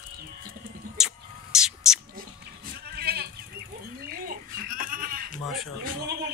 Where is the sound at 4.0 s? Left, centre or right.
Right.